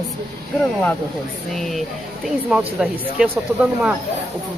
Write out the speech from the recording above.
Granulado rosé, tem esmalte da Risqué, eu só tô dando uma...